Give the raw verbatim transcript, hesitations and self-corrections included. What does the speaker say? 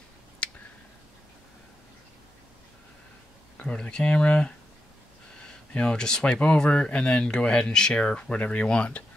Go to the camera, you know, just swipe over and then go ahead and share whatever you want.